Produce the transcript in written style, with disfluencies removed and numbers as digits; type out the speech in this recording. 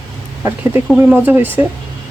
আর খেতে খুবই মজা হয়েছে।